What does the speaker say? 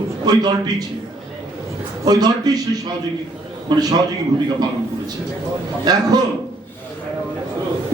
ওই দলটিই ছিল, ওই দলটি সেই সহযোগী, মানে সহযোগী ভূমিকা পালন করেছে। এখন।